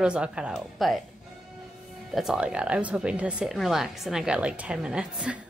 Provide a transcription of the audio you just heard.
It was all cut out, but that's all I got. I was hoping to sit and relax, and I got like 10 minutes.